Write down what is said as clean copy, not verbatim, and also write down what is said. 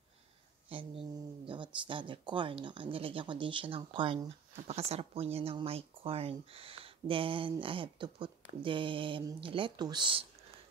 And what's the other? Corn. No? Nilagyan ko din siya ng corn. Napakasarap po niya ng may corn. Then, I have to put the lettuce.